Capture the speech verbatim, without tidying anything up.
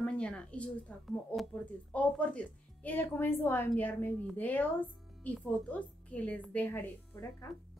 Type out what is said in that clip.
Mañana y yo estaba como, oh por Dios, oh por Dios. Y ella comenzó a enviarme videos y fotos que les dejaré por acá.